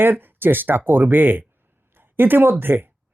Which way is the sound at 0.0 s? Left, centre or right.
Right.